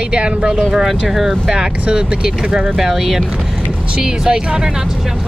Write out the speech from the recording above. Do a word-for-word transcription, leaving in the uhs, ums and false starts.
Lay down and rolled over onto her back so that the kid could rub her belly, and she like taught her not to jump.